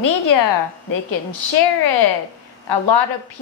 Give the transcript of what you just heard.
Media. They can share it. A lot of